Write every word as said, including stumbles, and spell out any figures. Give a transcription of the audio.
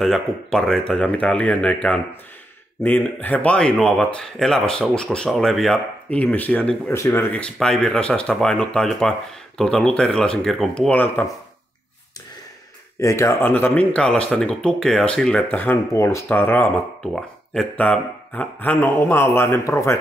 Ja kuppareita ja mitä lieneekään, niin he vainoavat elävässä uskossa olevia ihmisiä, niin kuin esimerkiksi Päivi Räsästä vainotaan jopa tuolta luterilaisen kirkon puolelta, eikä anneta minkäänlaista niin kuin tukea sille, että hän puolustaa Raamattua. Että hän on omanlainen profeetta.